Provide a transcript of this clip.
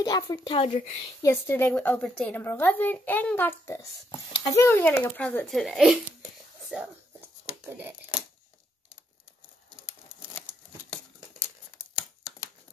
The advent calendar yesterday we opened day number 11 and got this. I think we're getting a present today. So let's open it.